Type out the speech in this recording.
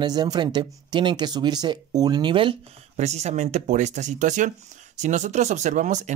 De enfrente tienen que subirse un nivel, precisamente por esta situación. Si nosotros observamos en